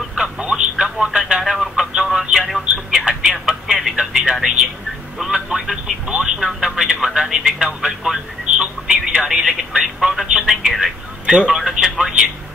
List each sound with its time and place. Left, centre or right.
0.1 s telephone: centre
1.0 s speech: centre
1.4 s a sound: centre
2.6 s telephone: centre
3.1 s a sound: centre
5.2 s telephone: centre
6.4 s radio: centre
8.5 s telephone: centre